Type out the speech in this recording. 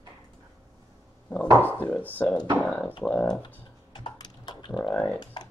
I'll just do it 7 times, left, right.